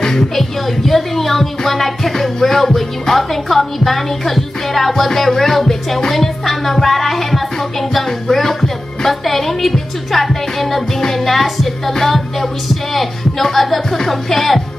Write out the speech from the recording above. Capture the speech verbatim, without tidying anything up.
Hey yo, you're the only one I kept it real with. You often call me Bonnie cause you said I was that real bitch. And when it's time to ride, I had my smoking gun real clip. Bust at any bitch who tried to intervene in our shit. The love that we shared, no other could compare.